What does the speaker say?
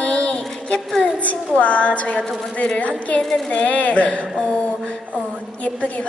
예쁜 친구와 저희가 또 무대를 함께 했는데 네. 예쁘게.